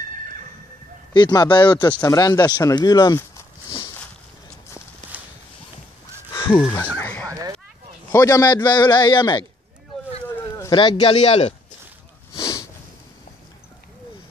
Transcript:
Itt már beöltöztem rendesen, hogy ülöm. Fú, bazd meg. Hogy a medve ölelje meg? Reggeli előtt?